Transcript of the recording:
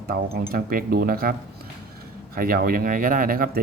เตาของช่างเป๊กดูนะครับ เขย่ายังไงก็ได้นะครับแต่